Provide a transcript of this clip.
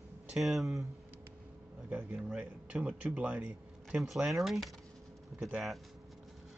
Tim, I gotta get him right. Too blindy. Tim Flannery. Look at that.